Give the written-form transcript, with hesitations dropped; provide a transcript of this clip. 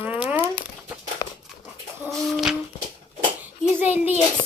157.